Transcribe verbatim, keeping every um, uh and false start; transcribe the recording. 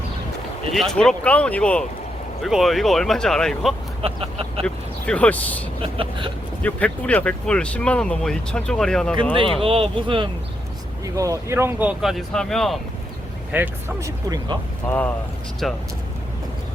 이 졸업 가운 이거 이거 이거 얼마인지 알아 이거? 이거, 이거 씨 이거 백 불이야, 백 불. 십만 원 넘어 이 천 쪼가리 하나가. 근데 이거 무슨 이거 이런 거까지 사면 백삼십 불인가? 아, 진짜.